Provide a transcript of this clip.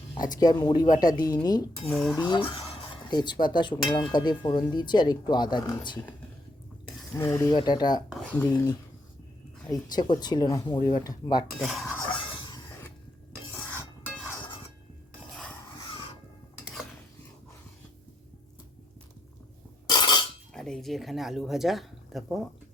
আজকে আর মৌরি বাটা দিইনি, মৌরি, তেজপাতা, শুকনো লঙ্কা দিয়ে ফোড়ন দিয়েছি আর একটু আদা দিয়েছি। মৌরি বাটাটা দিইনি, আর ইচ্ছে করছিল না মৌরি বাটা বাটতে। আর এই যে এখানে আলু ভাজা, দেখো।